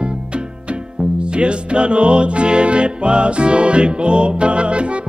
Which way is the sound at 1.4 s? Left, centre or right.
Right.